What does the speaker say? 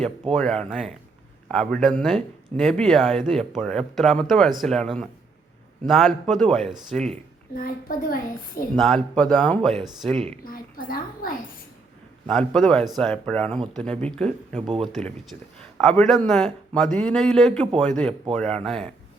എപ്പോഴാണ്? അവിടുന്ന് നബിയായത് എപ്പോഴാണ്? എത്രാമത്തെ വയസ്സിലാണെന്ന്? 40 വയസ്സിൽ. 40 വയസ്സിൽ. 40-ാം വയസ്സിൽ. 40-ാം വയസ്സിൽ. 40 വയസ്സായപ്പോഴാണ് മുത്തുനബിക്ക് നുബുവത്ത് ലഭിച്ചത്. അവിടുന്ന് മദീനയിലേക്ക് പോയത് എപ്പോഴാണ്?